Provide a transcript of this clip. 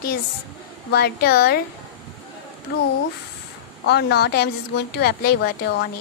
Is water proof or not. I am just going to apply water on it.